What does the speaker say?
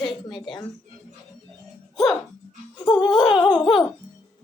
Çekmedim.